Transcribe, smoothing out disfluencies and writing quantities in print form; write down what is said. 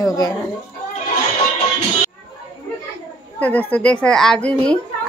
हो गया है। तो दोस्तों देख सकते आरजू भी।